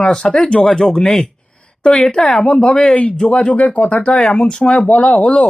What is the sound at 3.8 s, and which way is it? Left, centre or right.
Speech, left.